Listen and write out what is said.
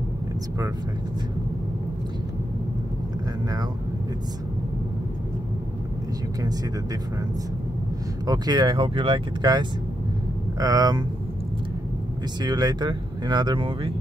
It's perfect. And now you can see the difference. Okay, I hope you like it, guys. We see you later in another movie.